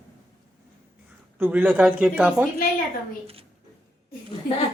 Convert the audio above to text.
ટુબલી લખાય કેક કાપો. બિસ્કિટ લઈ લે તમે.